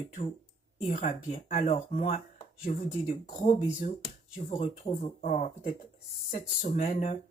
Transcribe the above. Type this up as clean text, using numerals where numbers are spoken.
Tout ira bien. Alors moi, je vous dis de gros bisous. Je vous retrouve peut-être cette semaine.